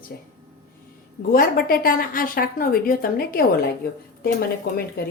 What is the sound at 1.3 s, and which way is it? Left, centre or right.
Speech, left.